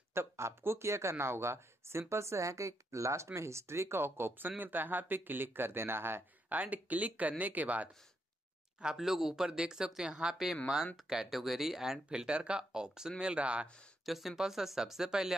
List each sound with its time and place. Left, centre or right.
0.1 s speech: right
8.8 s speech: centre
10.3 s speech: centre
14.0 s speech: centre